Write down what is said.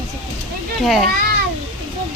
হ্যাঁ।